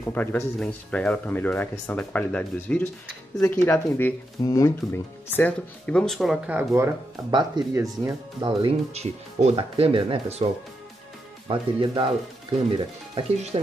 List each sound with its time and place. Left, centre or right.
0.0 s speech: centre; by 13.6 s right